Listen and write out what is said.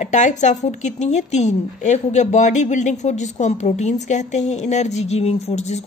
Types of food कितनी है? तीन। एक हो गया body building food जिसको हम प्रोटीन्स कहते हैं, energy giving food जिसको